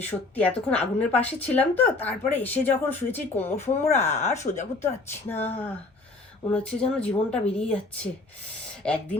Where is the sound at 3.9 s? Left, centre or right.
Left.